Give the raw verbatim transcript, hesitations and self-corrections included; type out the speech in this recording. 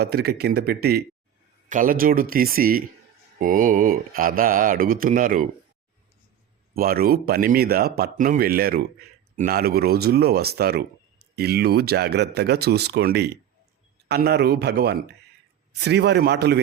పత్రిక కింద పెట్టి కళ్ళజోడు తీసి, ఓ అదా అడుగుతున్నారు. వారు పని మీద పట్నం వెళ్ళారు. నాలుగు రోజుల్లో వస్తారు. ఇల్లు జాగ్రత్తగా చూసుకోండి అన్నారు భగవాన్. శ్రీవారి మాటలు.